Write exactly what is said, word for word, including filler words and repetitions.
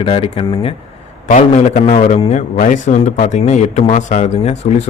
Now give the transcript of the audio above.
கிடாரி கண்ணுங்க. பால் மேலே கண்ணாக வருங்க. வயசு வந்து பார்த்தீங்கன்னா எட்டு மாதம் ஆகுதுங்க. சுழி.